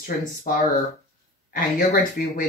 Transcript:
Transpire, and you're going to be